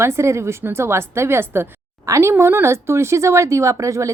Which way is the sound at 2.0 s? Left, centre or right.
Right.